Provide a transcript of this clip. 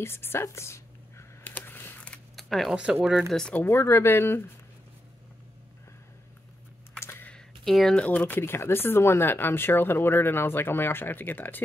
Set. I also ordered this award ribbon and a little kitty cat. This is the one that Cheryl had ordered, and I was like, oh my gosh, I have to get that too.